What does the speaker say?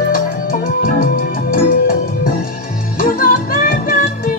You've abandoned me.